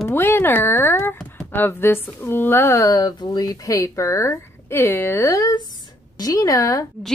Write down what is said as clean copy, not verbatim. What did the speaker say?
Winner of this lovely paper is Gina.